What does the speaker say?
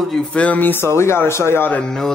You feel me? So we gotta show y'all the new